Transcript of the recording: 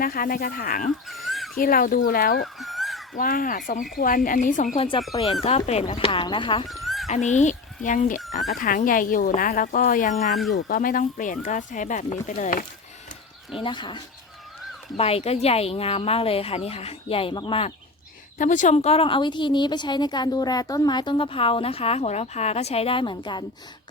นะคะ ในกระถาง ที่เราดูแล้ว ว่าสมควรอันนี้สมควรจะเปลี่ยนก็เปลี่ยนกระถางนะคะ อันนี้ยังกระถางใหญ่อยู่นะ แล้วก็ยังงามอยู่ก็ไม่ต้องเปลี่ยนก็ใช้แบบนี้ไปเลย นี่นะคะ ใบก็ใหญ่งามมากเลยค่ะนี่ค่ะ ใหญ่มากๆท่านผู้ชมก็ลองเอาวิธีนี้ไปใช้ในการดูแลต้นไม้ต้นกะเพรานะคะโหระพาก็ใช้ได้เหมือนกัน